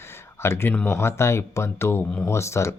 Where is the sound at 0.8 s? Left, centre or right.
Left.